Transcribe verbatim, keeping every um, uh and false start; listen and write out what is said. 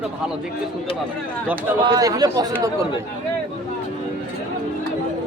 ভালো দেখতে সুন্দর, ভালো, দশটা লোকে দেখলে পছন্দ করবে।